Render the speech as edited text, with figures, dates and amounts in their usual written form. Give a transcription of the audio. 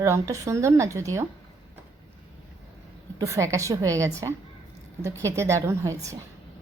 রঙটা সুন্দর না, যদিও একটু ফ্যাকাশে হয়ে গেছে, কিন্তু খেতে দারুণ হয়েছে।